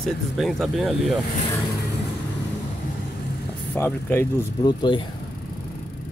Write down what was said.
Mercedes-Benz tá bem ali, ó. A fábrica aí dos brutos aí.